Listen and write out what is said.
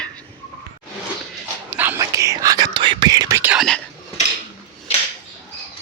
നമുക്ക് അകത്തുപോയി പേടിപ്പിക്കാവനെ.